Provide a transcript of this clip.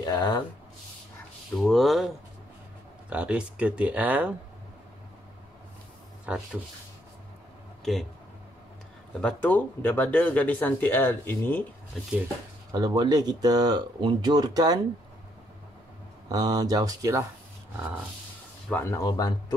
TL 2 garis ke TL 1. Okey. Lepas tu daripada garisan TL ini, okey, kalau boleh kita unjurkan jauh sikit lah, sebab nak membantu.